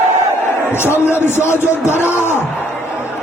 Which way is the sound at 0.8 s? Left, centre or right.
Left.